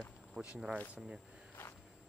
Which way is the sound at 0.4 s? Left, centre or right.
Centre.